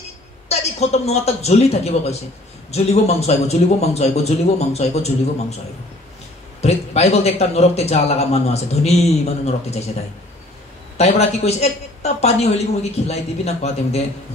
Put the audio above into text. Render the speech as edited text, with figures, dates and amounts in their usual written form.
Ekta bi khotom nohoa tak juli thakibo koise. Julibo mangso aibo, julibo mangso aibo, julibo mangso aibo, julibo mangso aibo. Bible te ekta norok te ja laga manu ase, dhoni manu norok te jaise tai. Tai para ki koise, ekta pani hoile bi moi ke khilai dibi na koa time te.